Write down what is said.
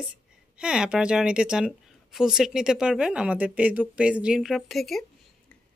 হ্যাঁ, আপনারা যারা নিতে চান ফুল সেট নিতে পারবেন আমাদের Facebook page green craft থেকে।